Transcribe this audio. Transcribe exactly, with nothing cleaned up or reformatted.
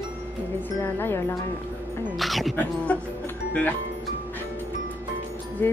Hindi sila layo lang. Ayun. Oh.